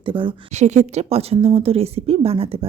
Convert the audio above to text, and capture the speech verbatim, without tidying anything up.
পারো, সেক্ষেত্রে পছন্দ মতো রেসিপি বানাতে পারো।